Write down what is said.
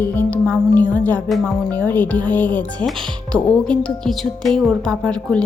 কিন্তু মামুনিও যাবে, মামুনিও রেডি হয়ে গেছে। তো ও কিন্তু কিছুতেই ওর পাপার কোলে।